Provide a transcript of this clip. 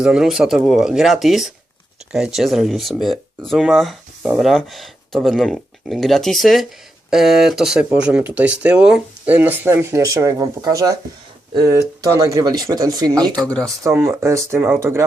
Donrusa to było gratis. Czekajcie, zrobimy sobie zooma. Dobra, to będą gratisy. To sobie położymy tutaj z tyłu. Następnie Szymek wam pokaże. To nagrywaliśmy ten filmik Autograf. Z tym autografem.